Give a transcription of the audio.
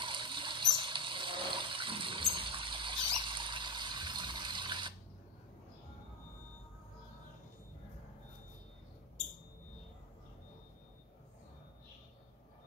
(no speech)